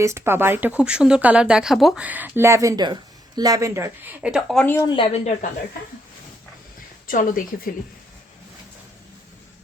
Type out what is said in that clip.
Best পাবা। একটা খুব সুন্দর কালার দেখাবো, ল্যাভেন্ডার, ল্যাভেন্ডার, এটা onion lavender colour. হ্যাঁ, চলো দেখে ফেলি।